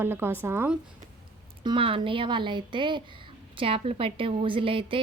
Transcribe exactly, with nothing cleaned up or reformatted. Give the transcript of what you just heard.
కోసం మా అన్నయ్య వాళ్ళైతే చేపలు పట్టే ఊజులైతే.